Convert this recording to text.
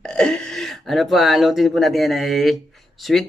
Ano po, lutuin po natin ay sweet.